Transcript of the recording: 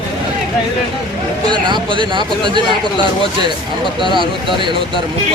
30, 40, 45, 46 போச்சு. 56, 66, 76, 30.